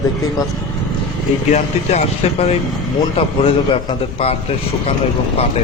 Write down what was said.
দেখতেই পাচ্ছেন। এই গ্রামটিতে আসলে পরে মনটা ভরে যাবে আপনাদের পাটের শুকানো এবং পাটের।